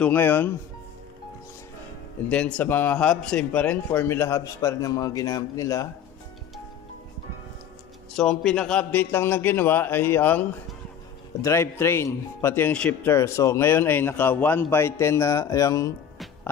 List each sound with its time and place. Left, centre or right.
0.0 s a man's voice: centre
2.2 s a man's voice: centre
8.2 s a man's voice: centre
11.4 s a man's voice: centre